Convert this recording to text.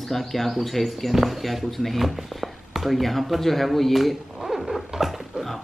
इसका क्या कुछ है इसके अंदर, क्या कुछ नहीं। तो यहाँ पर जो है वो ये।